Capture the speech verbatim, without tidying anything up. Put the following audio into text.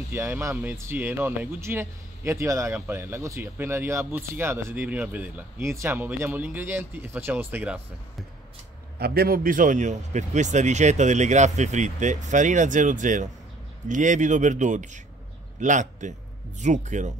Alle mamme, zie, nonne e cugine e attivate la campanella, così appena arriva la buzzicata siete i primi a vederla. Iniziamo, vediamo gli ingredienti e facciamo ste graffe. Abbiamo bisogno per questa ricetta delle graffe fritte farina zero zero, lievito per dolci, latte, zucchero,